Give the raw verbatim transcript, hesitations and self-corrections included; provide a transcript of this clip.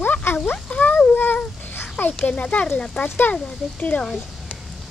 Agua, agua, agua. Hay que nadar la patada de troll.